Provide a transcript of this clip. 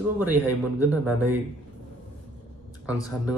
एसेबाबो रेहाय मोनगोन होननानै आं सानदों।